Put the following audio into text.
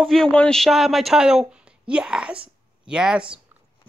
Of you want a shot at my title? Yes. Yes.